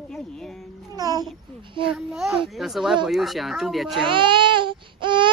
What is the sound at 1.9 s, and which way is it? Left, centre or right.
Speech, centre.